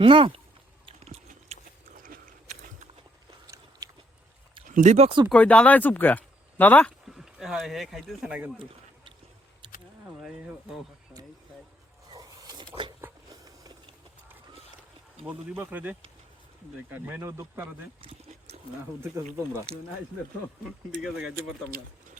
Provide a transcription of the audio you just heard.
না দীপক চুপ কই, দাদাই চুপ কে? দাদা হ্যাঁ, খাইতেছে না কিন্তু। বন্ধু দিবক রে দে, মেন উদ্যোক্তারা দে। না, উদ্যোক্তা তো তোমরা। না, তো ঠিক আছে, খাইতে পারতাম না।